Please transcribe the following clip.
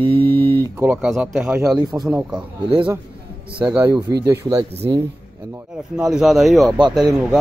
E colocar as aterragens ali e funcionar o carro, beleza? Segue aí o vídeo, deixa o likezinho. É nóis. Finalizado aí, ó, bateria no lugar.